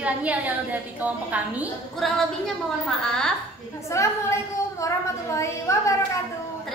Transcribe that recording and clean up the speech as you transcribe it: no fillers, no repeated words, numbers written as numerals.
Yel-yel dari kelompok kami. Kurang lebihnya mohon maaf. Assalamualaikum warahmatullahi wabarakatuh.